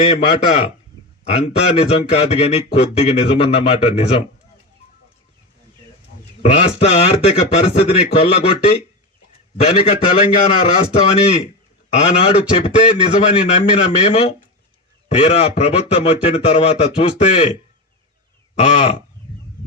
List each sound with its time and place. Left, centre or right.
0.3 s a man's voice: left
6.4 s a man's voice: left
18.6 s a man's voice: left